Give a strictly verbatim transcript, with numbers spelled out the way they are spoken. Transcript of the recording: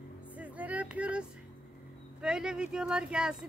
Sizleri öpüyoruz. Böyle videolar gelsin.